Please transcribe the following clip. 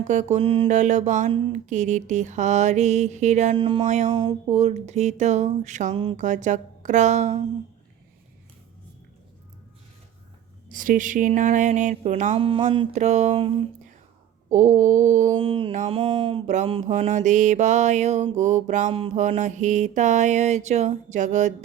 কুণ্ডলবান কিরীটিহারি হিরণ্ময় পূর্ধৃত শঙ্খচক্রা। শ্রী শ্রী নারায়ণের প্রণাম মন্ত্র। ওং নমো ব্রহ্মণদেবায় গোব্রাহ্মণহিতায় চ জগদ্।